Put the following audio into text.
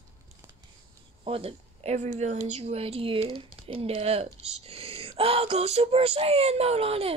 Every villain's right here in the house. I'll go Super Saiyan mode on him.